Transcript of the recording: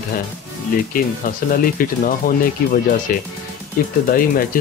हैं, लेकिन हसन अली फिट ना होने की वजह से इब्तदाई मैचेस।